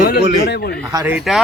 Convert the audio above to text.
আর এটা।